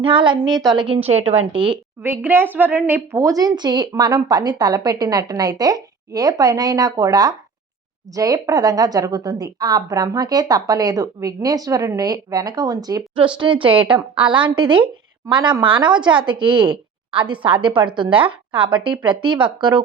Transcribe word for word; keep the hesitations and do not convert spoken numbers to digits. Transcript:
విఘ్నాలన్నీ తొలగించేటువంటి విఘ్నేశ్వరుణ్ణి పూజించి మనం పని తలపెట్టినట్టునైతే ఏ పనైనా కూడా జయప్రదంగా జరుగుతుంది. ఆ బ్రహ్మకే తప్పలేదు విఘ్నేశ్వరుణ్ణి వెనక ఉంచి సృష్టిని చేయటం. అలాంటిది మన మానవ జాతికి అది సాధ్యపడుతుందా? కాబట్టి ప్రతి ఒక్కరూ.